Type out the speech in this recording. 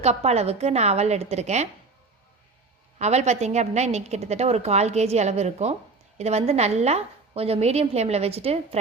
Cup அளவுக்கு நான் அவல் எடுத்திருக்கேன். அவல் பார்த்திங்க அப்படின்னா இன்றைக்கி கிட்டத்தட்ட ஒரு 1/4 கேஜி அளவு இருக்கும். இதை வந்து நல்லா கொஞ்சம் மீடியம் ஃப்ளேமில் வச்சுட்டு ஃப்ரை.